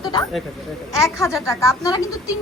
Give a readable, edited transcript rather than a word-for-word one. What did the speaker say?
1000 টাকা। আপনারা কিন্তু তিন।